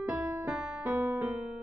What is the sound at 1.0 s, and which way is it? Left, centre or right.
Music, right.